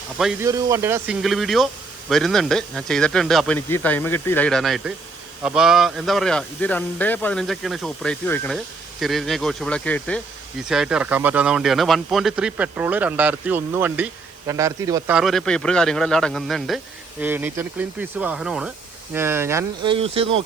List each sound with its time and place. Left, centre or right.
0.2 s speech: centre